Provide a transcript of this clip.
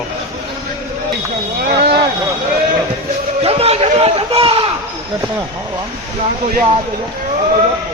પણ.